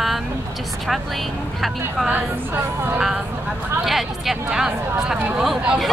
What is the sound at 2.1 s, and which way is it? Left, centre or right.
Speech, right.